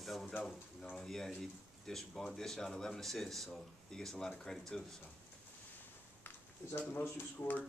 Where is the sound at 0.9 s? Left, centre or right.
Centre.